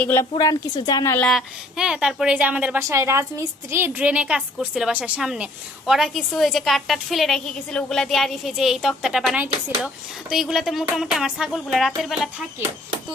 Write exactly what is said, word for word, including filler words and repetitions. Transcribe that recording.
এগুলা পুরান কিছু জানালা, হ্যাঁ। তারপরে এই যে আমাদের বাসায় রাজমিস্ত্রি ড্রেনে কাজ করছিল বাসার সামনে, ওরা কিছু এই যে কাঠ টাট ফেলে রেখে গেছিলো, ওগুলা দিয়ে আরিফ এই যে এই তক্তাটা বানাই দিছিল। তো এইগুলাতে মোটামুটি আমার ছাগলগুলো রাতের বেলা থাকে। তো।